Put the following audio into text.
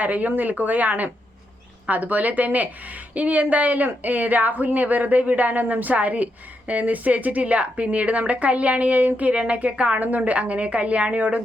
കരയും നിൽക്കുകയാണ്. അതുപോലെ തന്നെ ഇനി എന്തായാലും രാഹുലിനെ വെറുതെ വിടാനൊന്നും ശാരി നിശ്ചയിച്ചിട്ടില്ല. പിന്നീട് നമ്മുടെ കല്യാണിയെയും കിരണൊക്കെ കാണുന്നുണ്ട്. അങ്ങനെ കല്യാണിയോടും